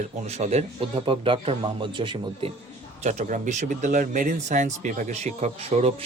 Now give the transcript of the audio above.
অনুষদের অধ্যাপক ডক্টর মোহাম্মদ জসিমউদ্দিন, চট্টগ্রাম বিশ্ববিদ্যালয়ের মেরিন সায়েন্স বিভাগের শিক্ষক সৌরভ।